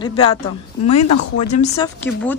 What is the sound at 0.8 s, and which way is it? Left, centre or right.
Speech, left.